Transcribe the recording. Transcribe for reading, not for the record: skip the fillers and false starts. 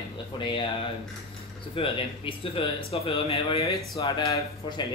Mindre, fordi hvis du skal føre merverdiavgift, så er det forskjellige.